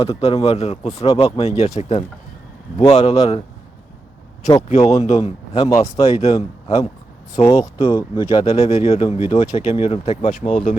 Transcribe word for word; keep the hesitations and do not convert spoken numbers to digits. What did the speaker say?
Yapmadıklarım vardır. Kusura bakmayın gerçekten. Bu aralar çok yoğundum. Hem hastaydım hem soğuktu. Mücadele veriyordum. Video çekemiyorum tek başıma olduğum.